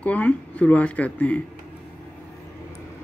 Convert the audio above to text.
को हम शुरुआत करते हैं।